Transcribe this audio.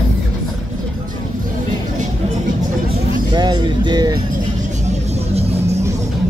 Battery's dead.